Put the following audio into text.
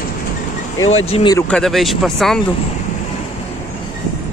Eu admiro cada vez passando.